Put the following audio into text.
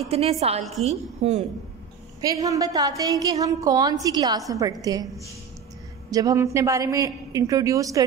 इतने साल की हूँ। फिर हम बताते हैं कि हम कौन सी क्लास में पढ़ते हैं। जब हम अपने बारे में इंट्रोड्यूस।